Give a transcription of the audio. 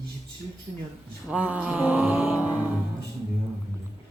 27주년, 와. 하신대요. 근데.